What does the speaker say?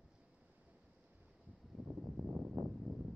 (no speech)